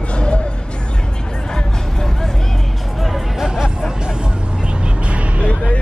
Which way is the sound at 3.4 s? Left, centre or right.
Centre.